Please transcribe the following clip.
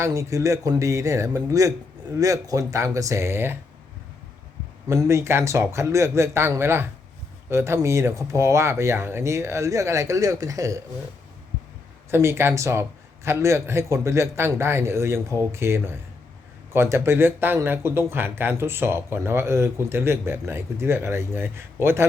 นี่คือเลือกคนดีเนี่ยนะมันเลือกคนตามกระแส มันมีการสอบคัดเลือกเลือกตั้งไหมล่ะ เออถ้ามีเนี่ยเขาพอว่าไปอย่าง อันนี้เลือกอะไรก็เลือกไปเถอะ ถ้ามีการสอบคัดเลือกให้คนไปเลือกตั้งได้เนี่ยเออยังพอโอเคหน่อย ก่อนจะไปเลือกตั้งนะ คุณต้องผ่านการทดสอบก่อนนะว่าเออคุณจะเลือกแบบไหน คุณจะเลือกอะไรยังไงโอ้ถ้า